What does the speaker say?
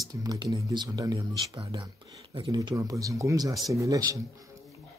Na kinaingizwa ndani ya mishipa ya damu. Lakini tunapozungumza assimilation.